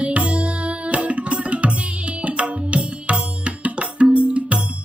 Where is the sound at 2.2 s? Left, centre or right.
Right.